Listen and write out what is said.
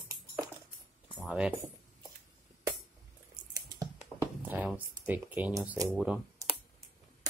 Vamos a ver. Trae un pequeño seguro.